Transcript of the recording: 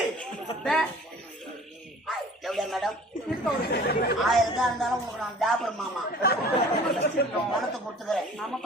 எப்படியா மேடம்? 1000 தான் இருந்தாலும் உங்களுக்கு நான் டாபர் மாமா பணத்தை கொடுத்துக்கிறேன். ஆமா.